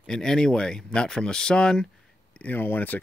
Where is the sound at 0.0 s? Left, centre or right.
Centre.